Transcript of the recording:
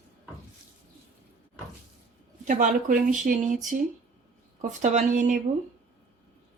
এটা ভালো করে মিশিয়ে নিয়েছি, কোফতা বানিয়ে নেব।